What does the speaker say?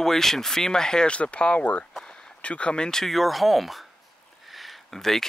FEMA has the power to come into your home. They